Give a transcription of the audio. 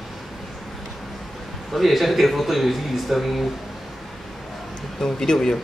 Maybe I trying to take a photo, you see disturbing you. No, video.